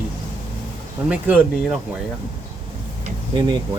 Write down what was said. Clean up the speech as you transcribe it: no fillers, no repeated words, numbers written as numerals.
มันไม่เกินนี้เนาะหวยอะ นี่หวย